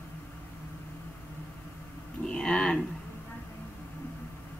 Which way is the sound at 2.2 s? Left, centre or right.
Centre.